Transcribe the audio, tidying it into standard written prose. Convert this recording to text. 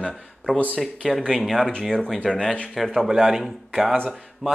Para você que quer ganhar dinheiro com a internet, quer trabalhar em casa, mas